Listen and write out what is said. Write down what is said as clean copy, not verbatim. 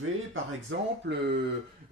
Par exemple,